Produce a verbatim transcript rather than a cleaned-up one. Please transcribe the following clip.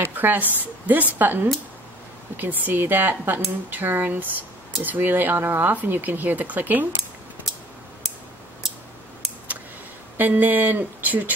I press this button, you can see that button turns this relay on or off, and you can hear the clicking. And then to